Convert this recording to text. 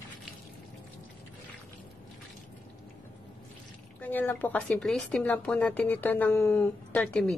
Ganyan lang po kasimple. Steam lang po natin ito ng 30 minutes.